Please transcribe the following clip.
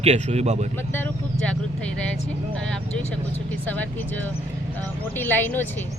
કહેશો એ બાબતે? મતદારો ખૂબ જાગૃત થઈ રહ્યા છે અને આપ જોઈ શકો છો કે સવારથી જ મોટી લાઈનો છે.